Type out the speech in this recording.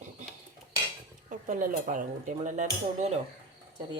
കുഴപ്പമില്ലല്ലോ, പഴം കൂട്ടി നമ്മളെല്ലാവരും തൊടുമല്ലോ. ചെറിയ.